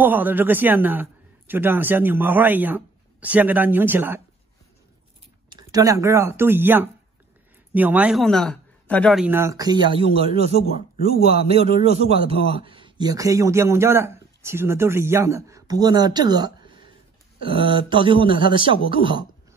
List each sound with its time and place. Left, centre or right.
0.0 s a man's voice: centre
5.5 s a man's voice: centre